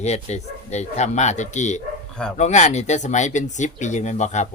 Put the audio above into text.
เฮ็ดได้ทำมาแต่กี้ ครับ โรงงานนี่แต่สมัยเป็น10ปีแม่นบ่ครับ